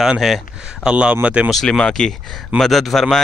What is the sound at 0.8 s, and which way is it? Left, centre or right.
Speech, right.